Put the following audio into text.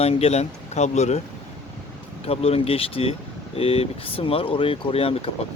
Gelen kabloların geçtiği bir kısım var. Orayı koruyan bir kapak.